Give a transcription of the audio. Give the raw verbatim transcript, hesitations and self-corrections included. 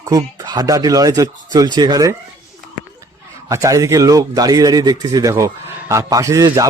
খুব হাড্ডাহাড্ডি লড়াই চলছে এখানে। আর চারিদিকে লোক দাঁড়িয়ে দাঁড়িয়ে দেখতেছে দেখো। আর পাশে যে।